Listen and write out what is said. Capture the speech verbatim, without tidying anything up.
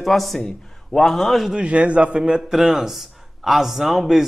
Assim, o arranjo dos genes da fêmea trans, Azão, B.